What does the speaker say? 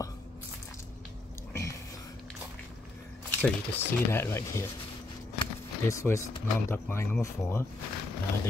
So you can see that right here. This was Mom Duck Mine number 4.